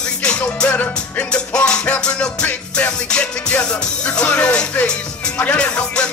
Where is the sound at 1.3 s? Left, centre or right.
Centre.